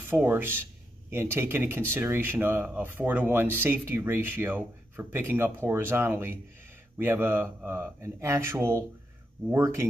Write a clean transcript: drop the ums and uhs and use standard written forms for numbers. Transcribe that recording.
Force and take into consideration a 4-to-1 safety ratio for picking up horizontally, we have an actual working.